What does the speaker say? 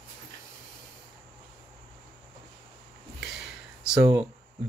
So